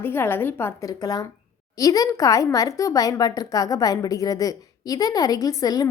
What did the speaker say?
அதிக அளவில் பார்த்திருக்கலாம். இதன் காய் மருத்துவ பயன்பாட்டிற்காக பயன்படுகிறது. இதன் அருகில் செல்லும்.